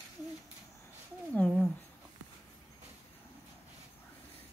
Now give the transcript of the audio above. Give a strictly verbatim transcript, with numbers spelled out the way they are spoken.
Ừ.